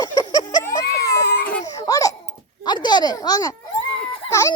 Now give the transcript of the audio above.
ஓடு. அடுத்து யாரு? வாங்க. கை.